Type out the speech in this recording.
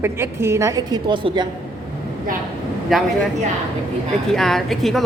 เป็น XT นะ XT ตัวสุดยัง ยัง ยังใช่ไหม XTR XTR XT ก็